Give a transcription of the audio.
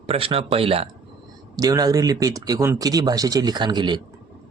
प्रश्न पहिला, देवनागरी लिपीत एकूण किती भाषेचे लिखाण केले?